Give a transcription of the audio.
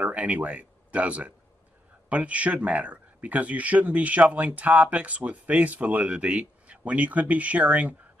Anyway, does it? But it should matter, because you shouldn't be shoveling topics with face validity when you could be sharing